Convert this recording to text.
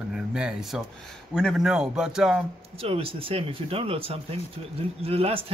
In May, so we never know. But it's always the same. If you download something, the last